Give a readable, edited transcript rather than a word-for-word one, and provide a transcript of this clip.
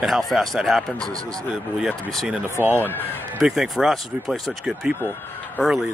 And how fast that happens will yet to be seen in the fall. And the big thing for us is we play such good people early.